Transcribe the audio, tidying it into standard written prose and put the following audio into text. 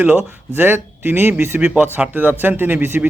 যে তিনি বিসিবি পদ ছাড়তে যাচ্ছেন, তিনি বিসিবি।